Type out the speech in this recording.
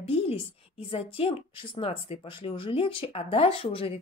Бились, и затем 16-е пошли уже легче, а дальше уже